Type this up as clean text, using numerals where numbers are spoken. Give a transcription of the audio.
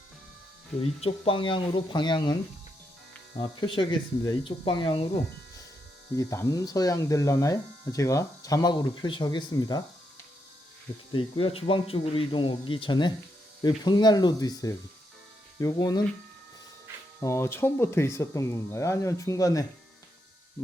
또 이쪽 방향으로 방향은 표시하겠습니다. 이쪽 방향으로 이게 남서향 될라나요? 제가 자막으로 표시하겠습니다. 이렇게 돼 있고요. 주방 쪽으로 이동하기 전에 여기 벽난로도 있어요. 여기. 요거는 처음부터 있었던 건가요? 아니면 중간에?